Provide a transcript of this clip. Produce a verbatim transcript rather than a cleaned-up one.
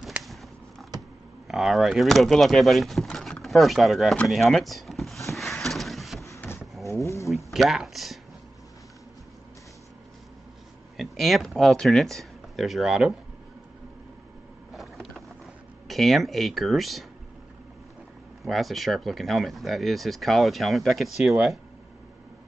All right, here we go. Good luck, everybody. First autograph mini helmet. Oh, we got an A M P alternate. There's your auto. Cam Akers. Wow, that's a sharp-looking helmet. That is his college helmet. Beckett C O A.